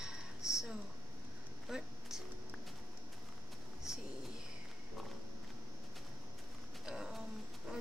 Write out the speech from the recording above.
So, what? Let's see. I'll